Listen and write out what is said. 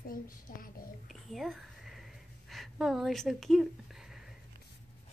Same shadow. Yeah. Oh, they're so cute.